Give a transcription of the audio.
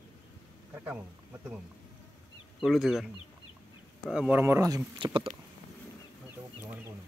Rekam metu. Dulu itu. Moro-moro langsung cepet. Coba bolongan kono.